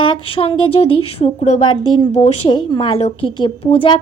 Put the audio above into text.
একসঙ্গে যদি শুক্রবার দিন বসে মা লক্ষ্মীকে পূজা।